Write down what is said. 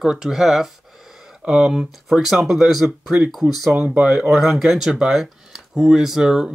To have. For example, there's a pretty cool song by Orhan Gencebay, who is a